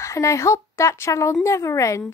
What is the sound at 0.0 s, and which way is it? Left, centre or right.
Speech, left.